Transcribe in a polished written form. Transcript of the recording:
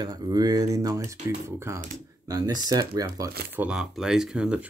That really nice, beautiful card. Now in this set we have like the full art Blaziken, looks